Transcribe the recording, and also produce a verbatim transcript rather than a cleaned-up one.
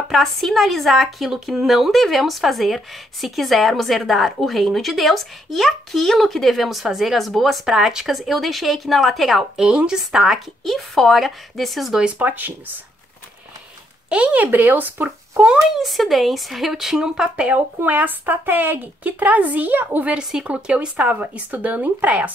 Para sinalizar aquilo que não devemos fazer se quisermos herdar o reino de Deus, e aquilo que devemos fazer, as boas práticas, eu deixei aqui na lateral em destaque e fora desses dois potinhos. Em Hebreus, por coincidência, eu tinha um papel com esta tag que trazia o versículo que eu estava estudando impresso.